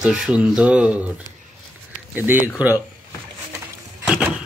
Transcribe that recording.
তো সুন্দর, এদিকে ঘোরাও।